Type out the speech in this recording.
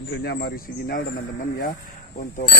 Mobilnya original teman-teman ya. Untuk